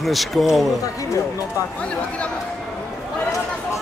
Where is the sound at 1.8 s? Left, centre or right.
Centre.